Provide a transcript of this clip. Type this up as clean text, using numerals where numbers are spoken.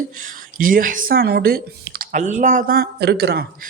இஹ்சானோடு அல்லாஹ் தான் இருக்கிறான்.